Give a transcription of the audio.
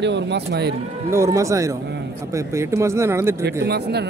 ஒரு மாதம் ஆயிரும். இன்னும் ஒரு மாதம் ஆயிரும். அப்போ இப்போ 8 மாதம் தான் நடந்துட்டு இருக்கு. 8 மாதம் தான்.